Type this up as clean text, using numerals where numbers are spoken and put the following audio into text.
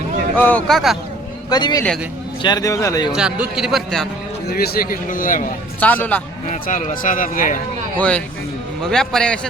ओ काका, कधी वेले गे? 4 दिवस झाले येऊन. चार. दूध किती भरते आता? 20-21 किलो आहे बा. चालूला? हा, चालू सात आठ गया. होय. मग व्यापारी आहे का?